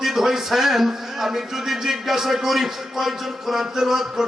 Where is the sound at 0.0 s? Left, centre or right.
Centre.